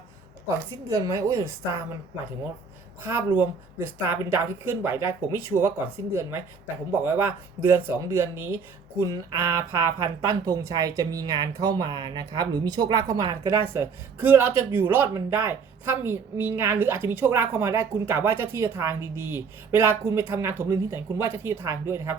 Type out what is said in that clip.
ก่อนสิ้นเดือนไหมโอ้ย The Star มันหมายถึงว่าภาพรวม The Star เป็นดาวที่เคลื่อนไหวได้ ผมไม่ชัวร์ว่าก่อนสิ้นเดือนไหม แต่ผมบอกไว้ว่าเดือน 2 เดือนนี้ คุณอาภาพันธ์ตั้งธงชัยจะมีงานเข้ามานะครับ หรือมีโชคลาภเข้ามาก็ได้เสอคือเราจะอยู่รอดมันได้ ถ้ามีงานหรืออาจจะมีโชคลาภเข้ามาได้ คุณกราบไหว้เจ้าที่เจ้าทางดีๆ เวลาคุณไปทำงานถมดินที่ไหนคุณไหว้เจ้าที่เจ้าทางด้วยนะครับ